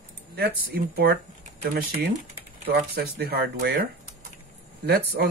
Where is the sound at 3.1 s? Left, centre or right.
Right.